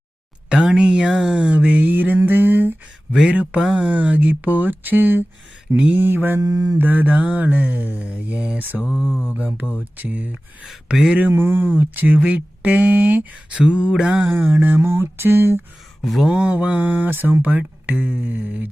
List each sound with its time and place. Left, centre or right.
0.5 s speech: centre; by 2.1 s right
2.2 s a sound: right
3.1 s speech: centre
3.8 s speech: right
5.7 s speech: right
6.0 s a sound: right
6.4 s mantra: right
6.7 s speech: right; by 9.0 s centre
9.2 s speech: right
10.8 s speech: centre
11.3 s speech: right; by 14.3 s centre
14.3 s a sound: right
16.0 s a sound: centre
16.3 s speech: centre